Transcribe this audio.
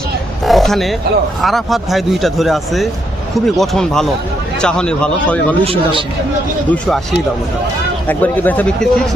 ওখানে আরাফাত ভাই দুইটা ধরে আছে, খুবই গঠন ভালো, চাহনি ভালো, সবই ভালো। 280। 280 দাম ওটা। একবার কি বেচা বিক্রি ফিক্স?